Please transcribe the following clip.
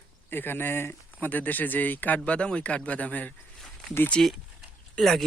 এখানে আমাদের দেশে যে কাঠবাদাম, ওই কাঠবাদামের বিচি লাগিয়ে।